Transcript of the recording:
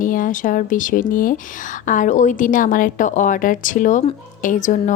নিয়ে আসার বিষয় নিয়ে। আর ওই দিনে আমার একটা অর্ডার ছিল, এই জন্য।